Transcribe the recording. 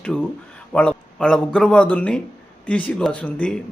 వాళ్ళ ఉగ్రవాదుల్ని తీసి ఉంది.